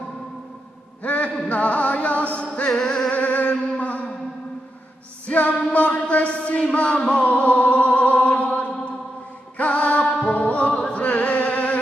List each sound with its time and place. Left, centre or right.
1.0 s a sound: left
1.5 s music: left
2.7 s music: centre
3.1 s music: left
5.2 s music: left